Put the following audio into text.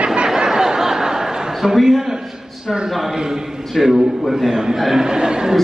So we had a stern talking to with him, and we